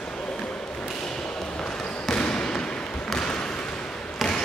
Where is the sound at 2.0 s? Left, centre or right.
Centre.